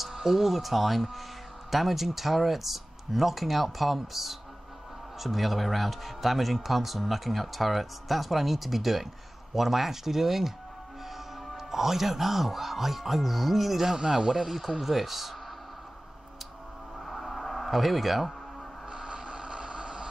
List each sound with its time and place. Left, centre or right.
0.0 s speech: centre
11.5 s speech: centre
13.9 s a man's voice: right
14.3 s speech: centre
17.0 s a sound: centre
19.0 s vehicle: right